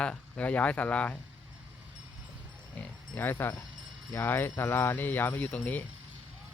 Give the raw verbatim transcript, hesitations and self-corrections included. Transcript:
แล้วก็ย้ายศาลา นี่ย้ายศา ย้ายศาลานี่ย้ายมาอยู่ตรงนี้